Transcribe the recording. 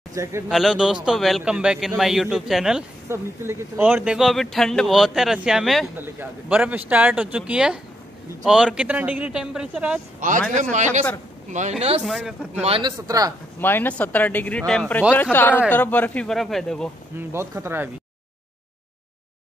Hello दोस्तों, welcome back in my YouTube channel. और देखो अभी ठंड बहुत है रसिया में, बर्फ स्टार्ट हो चुकी है। और कितना डिग्री टेम्परेचर आज? आज है -17। -17 डिग्री टेम्परेचर, चारों तरफ बर्फ ही बर्फ है। देखो बहुत खतरा है अभी।